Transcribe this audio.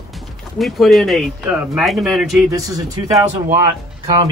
We put in a Magnum Energy. This is a 2,000 watt combi.